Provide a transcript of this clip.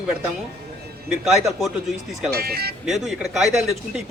పెడతాము, మీరు కాగితాలు కోర్టులో చూసి తీసుకెళ్లాల్సి వస్తుంది. లేదు ఇక్కడ కాగితాలు తెచ్చుకుంటే.